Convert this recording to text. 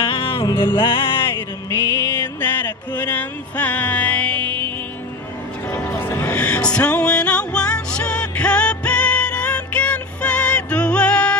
Found the light in me that I couldn't find. So when I want your cup and I can fight the world.